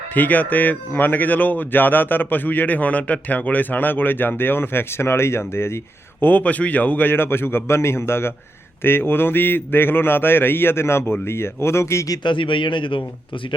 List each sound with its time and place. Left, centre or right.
0.1 s a man's voice: left